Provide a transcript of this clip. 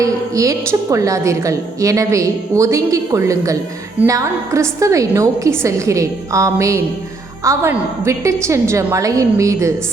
ஏற்றுக்கொள்ளாதீர்கள். எனவே ஒதுங்கிக் கொள்ளுங்கள். நான் கிறிஸ்துவை நோக்கி செல்கிறேன். ஆமேன். அவன் விட்டு சென்ற மலையின் மீது.